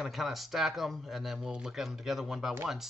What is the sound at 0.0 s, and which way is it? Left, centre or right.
Speech, centre.